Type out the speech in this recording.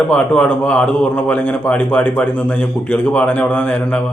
പാട്ട് പാടുമ്പോൾ ആട് തൂർന്ന പോലെ ഇങ്ങനെ പാടി പാടി പാടി നിന്ന് കഴിഞ്ഞാൽ കുട്ടികൾക്ക് പാടാൻ എവിടെ നേരം ഉണ്ടാവുക?